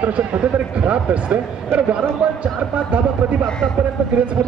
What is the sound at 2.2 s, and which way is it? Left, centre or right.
Speech, right.